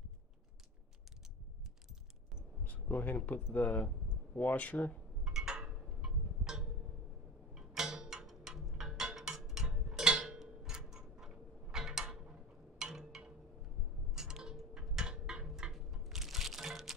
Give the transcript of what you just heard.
So go ahead and put the washer.